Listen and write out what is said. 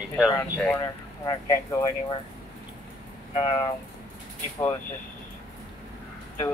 He's around the corner. I can't go anywhere. People is just.